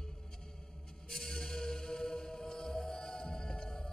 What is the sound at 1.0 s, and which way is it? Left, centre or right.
Music, centre.